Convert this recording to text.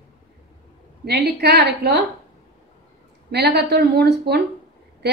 நெல்லிக்காய் 1/2 கிலோ, மிளகாத்தூள் 3 ஸ்பூன்.